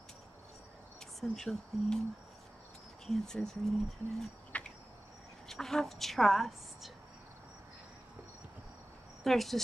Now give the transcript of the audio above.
Central theme of Cancer's reading today. I have trust. There's just